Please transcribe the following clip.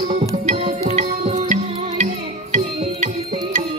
(no speech)